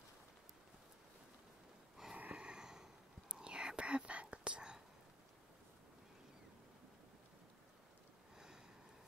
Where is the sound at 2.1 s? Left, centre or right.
Right.